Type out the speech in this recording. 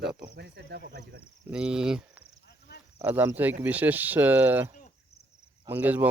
जातो. आणि आज आमचा एक विशेष मंगेश भाऊ.